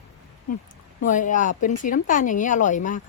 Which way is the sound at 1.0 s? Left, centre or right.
Centre.